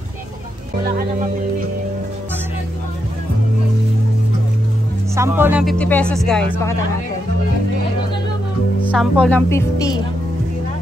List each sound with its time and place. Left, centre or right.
0.8 s speech: right
5.1 s speech: centre
8.8 s speech: centre